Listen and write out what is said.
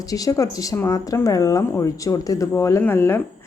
കുറച്ചിശെ കുറച്ചിശെ മാത്രം വെള്ളം ഒഴിച്ചു കൊടുത്ത് ഇതുപോലെ നല്ല